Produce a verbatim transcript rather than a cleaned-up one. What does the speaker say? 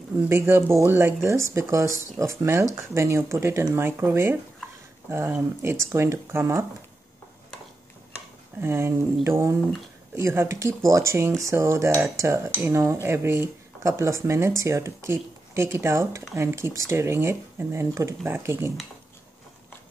Bigger bowl like this because of milk. When you put it in microwave, um, it's going to come up. And don't, you have to keep watching so that, uh, you know, every couple of minutes you have to keep take it out and keep stirring it and then put it back again.